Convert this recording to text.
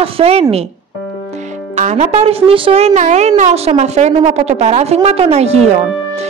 Μαθαίνει. Αν απαριθμίσω ένα-ένα όσα μαθαίνουμε από το παράδειγμα των Αγίων,